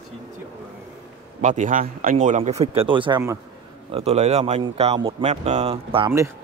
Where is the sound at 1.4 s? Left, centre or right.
Right.